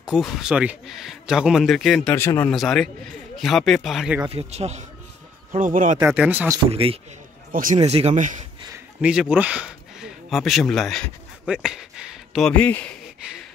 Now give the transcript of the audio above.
जाखू मंदिर के दर्शन और नज़ारे। यहाँ पे पहाड़ के काफ़ी अच्छा, थोड़ा ऊपर आते आते हैं ना सांस फूल गई, ऑक्सीजन वैसे ही कम है, नीचे पूरा वहाँ पे शिमला है। तो अभी।